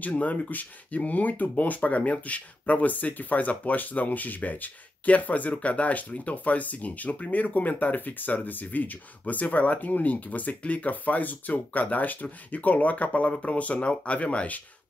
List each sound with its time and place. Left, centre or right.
0.0 s speech: left